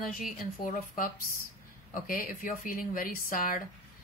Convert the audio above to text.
Energy in Four of Cups. Okay, if you're feeling very sad,